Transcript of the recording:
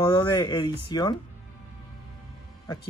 Modo de edición. Aquí.